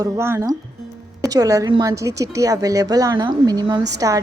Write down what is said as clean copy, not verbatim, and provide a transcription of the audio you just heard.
കുറവാണ്. Jewellery monthly ചിട്ടി available ആണ്. Minimum start.